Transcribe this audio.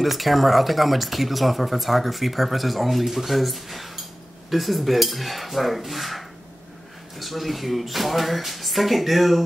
This camera, I think I'm gonna just keep this one for photography purposes only because this is big. Like, it's really huge. Our second deal.